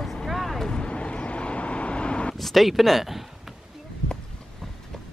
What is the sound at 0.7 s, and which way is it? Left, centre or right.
Vehicle, left.